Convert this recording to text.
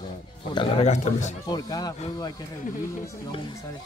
Ya la regaste, Messi. Por cada juego hay que reunirnos y vamos a usar.